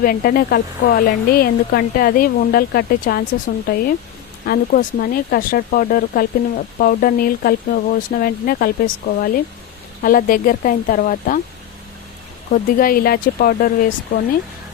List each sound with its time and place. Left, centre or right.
0.0 s speech: left
12.5 s speech: left